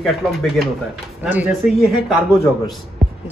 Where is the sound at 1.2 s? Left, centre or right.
Centre.